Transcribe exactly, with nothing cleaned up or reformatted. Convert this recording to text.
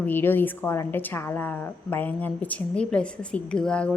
Video తీసుకోవాలంటే చాలా భయంగా అనిపించింది, ప్లస్ సిగ్గుగా కూడా.